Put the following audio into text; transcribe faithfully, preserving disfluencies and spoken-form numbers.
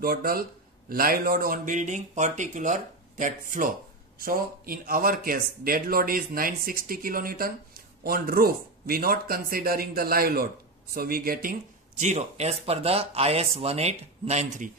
Total live load on building particular that floor. So in our case dead load is nine sixty kilonewton. On roof we not considering the live load, so we getting zero as per the I S one eight nine three.